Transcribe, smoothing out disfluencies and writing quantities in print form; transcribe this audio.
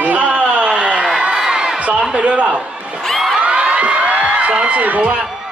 ซ้อมไปด้วยเปล่า ซ้อมสิเพราะว่า